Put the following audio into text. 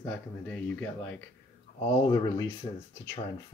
Back in the day, you get like all the releases to try and